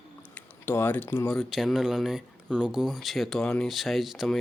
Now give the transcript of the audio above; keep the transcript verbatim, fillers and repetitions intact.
તો આ રીતનું મારું ચેનલ અને લોગો છે. તો આની સાઇઝ તમે.